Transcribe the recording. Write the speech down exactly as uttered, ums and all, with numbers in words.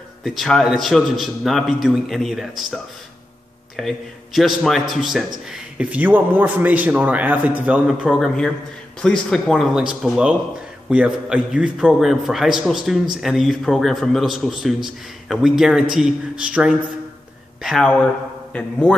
The child, the children should not be doing any of that stuff. Okay? Just my two cents. If you want more information on our athlete development program here, please click one of the links below. We have a youth program for high school students and a youth program for middle school students, and we guarantee strength, power, and more.